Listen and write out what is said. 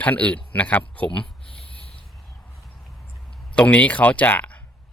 ท่านอื่นนะครับผม ตรงนี้เขาจะ